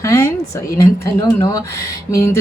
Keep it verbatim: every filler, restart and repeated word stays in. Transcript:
So, yun ang tanong, no? Meaning to